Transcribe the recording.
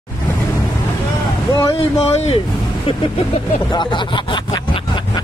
ماهی ماهی.